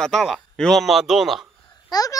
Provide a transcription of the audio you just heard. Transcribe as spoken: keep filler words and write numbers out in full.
Tala. You are Madonna.